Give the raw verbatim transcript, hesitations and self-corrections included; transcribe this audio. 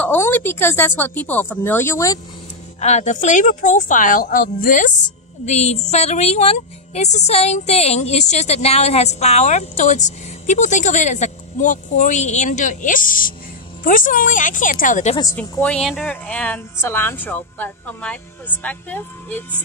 Only because that's what people are familiar with. Uh, the flavor profile of this, the feathery one, is the same thing. It's just that now it has flower, so it's people think of it as like more coriander-ish. Personally, I can't tell the difference between coriander and cilantro, but from my perspective, it's